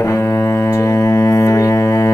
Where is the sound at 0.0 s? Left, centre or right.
Left.